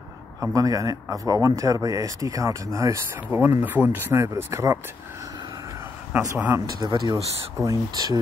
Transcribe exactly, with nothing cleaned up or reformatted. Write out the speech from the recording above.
I'm gonna get an, I've got a one terabyte S D card in the house. I've got one in the phone just now, but it's corrupt. That's what happened to the videos going to.